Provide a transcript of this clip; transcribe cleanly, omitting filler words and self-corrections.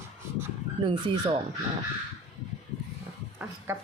142นะคะ อ่ะกับ